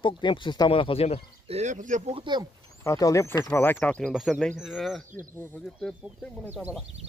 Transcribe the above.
Pouco tempo que vocês estavam na fazenda? É, fazia pouco tempo. Até eu lembro que o senhor falar que estava tirando bastante leite. É, fazia pouco tempo que nós estava lá.